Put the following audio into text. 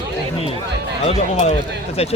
Ni. Ado juo ma te.